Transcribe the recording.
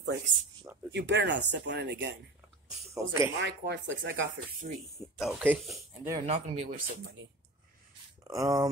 Flakes. You better not step on it again. Those are my Quadflix I got for free. Okay. And they're not going to be a waste of money.